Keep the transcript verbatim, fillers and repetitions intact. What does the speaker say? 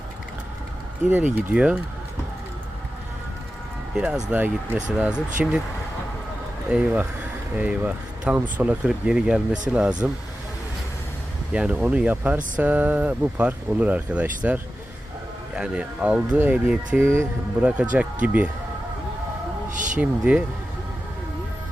İleri gidiyor. Biraz daha gitmesi lazım. Şimdi eyvah eyvah, tam sola kırıp geri gelmesi lazım. Yani onu yaparsa bu park olur arkadaşlar. Yani aldığı ehliyeti bırakacak gibi. Şimdi.